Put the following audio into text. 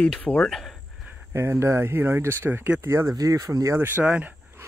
Fort, and you know, just to get the other view from the other side.